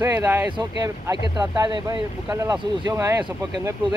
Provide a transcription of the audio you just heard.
Eso que hay que tratar de ver, buscarle la solución a eso, porque no es prudente.